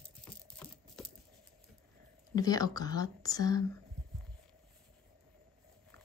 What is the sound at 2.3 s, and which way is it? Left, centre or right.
Speech, centre.